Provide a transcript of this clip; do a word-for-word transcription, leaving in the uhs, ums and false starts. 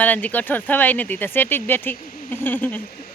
મારા કઠોર થવાય નથી તો સેટી જ બેઠી.